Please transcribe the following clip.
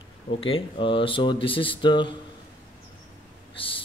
Okay, so this is the